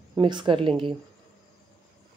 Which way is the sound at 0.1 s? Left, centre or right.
Centre.